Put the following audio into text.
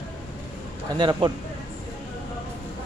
Kanira pod.